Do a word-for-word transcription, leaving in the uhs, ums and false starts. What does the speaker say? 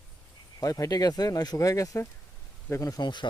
হয় ফাইটে গেছে, নয় শুকায় গেছে, যে কোনো সমস্যা।